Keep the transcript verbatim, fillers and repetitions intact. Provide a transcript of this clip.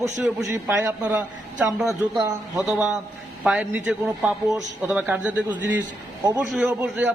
অবশ্যই অবশ্যই পায়ে আপনারা চামড়া জুতা অথবা পায়ের নিচে কোনো পাপোশ অথবা কাঠজাতীয় কিছু জিনিস অবশ্যই অবশ্যই।